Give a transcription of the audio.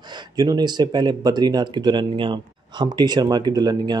जिन्होंने इससे पहले बद्रीनाथ की दुल्हनिया, हम्प्टी शर्मा की दुल्हनिया।